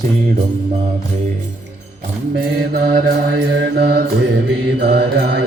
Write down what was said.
നാഥേ. അമ്മേ നാരായണ ദേവി നാരായണ.